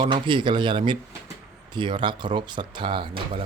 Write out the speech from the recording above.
น้องพี่กัลยาณมิตรที่รักเคารพศรัทธาในบาร